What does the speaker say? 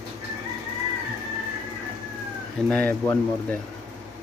And I have one more there.